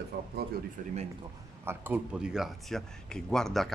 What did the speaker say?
Fa proprio riferimento al colpo di grazia che guarda.